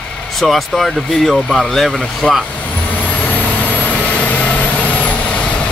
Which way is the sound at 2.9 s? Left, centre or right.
Left.